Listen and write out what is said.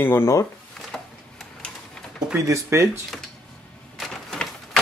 Or not. Copy this page.